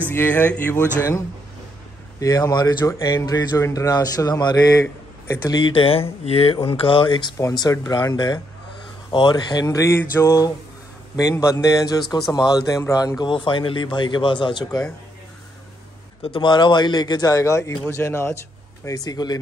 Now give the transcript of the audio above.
ये है ईवोजेन, ये हमारे जो एंड्रे जो इंटरनेशनल हमारे एथलीट हैं, ये उनका एक स्पॉन्सर्ड ब्रांड है। और हेनरी जो मेन बंदे हैं जो इसको संभालते हैं ब्रांड को, वो फाइनली भाई के पास आ चुका है। तो तुम्हारा भाई लेके जाएगा ईवोजेन आज, मैं इसी को लेने।